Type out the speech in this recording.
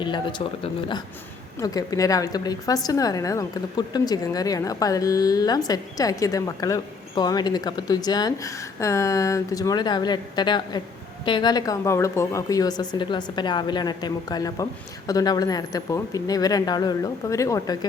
ഇല്ലാതെ ചോറ് തിന്നൂല. ഓക്കെ, പിന്നെ രാവിലത്തെ ബ്രേക്ക്ഫാസ്റ്റ് എന്ന് പറയുന്നത് നമുക്കിന്ന് പുട്ടും ചിക്കൻ കറിയാണ്. അപ്പോൾ അതെല്ലാം സെറ്റാക്കിയത് മക്കൾ പോകാൻ വേണ്ടി നിൽക്കുക. അപ്പോൾ തുജമോൾ രാവിലെ 8:30 8:15 ആകുമ്പോൾ അവൾ പോകും. അവൾക്ക് USSന്റെ ക്ലാസ് ഇപ്പോൾ രാവിലെയാണ് 8:45. അപ്പം അതുകൊണ്ട് അവൾ നേരത്തെ പോകും. പിന്നെ ഇവർ രണ്ടാളും ഉള്ളൂ. അപ്പോൾ ഇവർ ഓട്ടോയ്ക്ക്.